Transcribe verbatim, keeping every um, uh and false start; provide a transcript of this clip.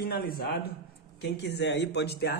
Finalizado. Quem quiser aí pode ter